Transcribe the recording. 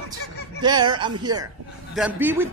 There, I'm here. Then be with.